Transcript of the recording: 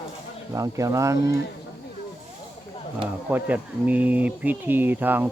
หลังจากนั้น ก็จะมีพิธีทาง